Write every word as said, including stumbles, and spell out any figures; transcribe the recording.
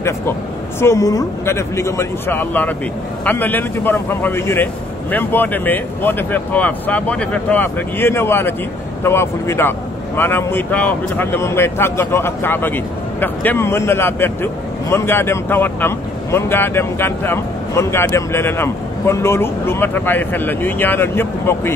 Def ko. Soo mënul nga def li nga mën, incha Allah rabbi. Am na lenn ci borom xam-xam yi ñu ne même boo demee, boo defee tawaaf, saa boo defee tawaaf rek yéene waala ci tawaaful widaa, maanaam muy tawaaf bi nga xam ne moom ngay tàggatoo ak kaaba gi. Ndax dem mën na laa bett, mën ngaa dem tawat am, mën ngaa dem ngant am, mën ngaa dem leneen am. Kon loolu lu mat a bàyyi xel la. Ñuy ñaanal ñëpp mbokk yi.